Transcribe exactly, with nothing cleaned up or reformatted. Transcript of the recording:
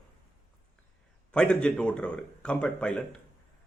Fighter jet ஓட்டுறவர், combat pilot.